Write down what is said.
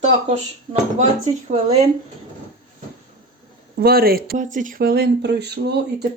Також на 20 хвилин варити. 20 хвилин пройшло і тепер.